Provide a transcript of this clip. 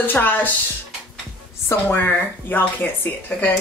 The trash somewhere y'all can't see it, okay?